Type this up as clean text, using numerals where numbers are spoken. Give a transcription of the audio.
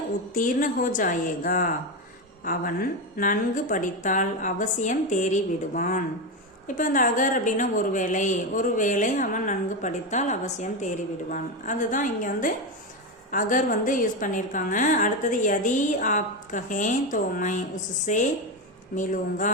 उत्तीर्ण हो जाएगा. அவன் நன்கு படித்தால் அவசியம் தேறி விடுவான். இப்போ அந்த அகர் அப்படின்னா ஒரு வேளை, ஒரு வேளை அவன் நன்கு படித்தால் அவசியம் தேறி விடுவான். அதுதான் இங்கே வந்து அகர் வந்து யூஸ் பண்ணியிருக்காங்க. அடுத்தது யதி ஆப் கஹே தோ my உஸ்ஸே மிலூங்கா.